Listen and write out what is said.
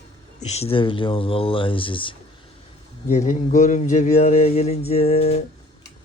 İşi de biliyorsunuz vallahi siz. Gelin görümce bir araya gelince.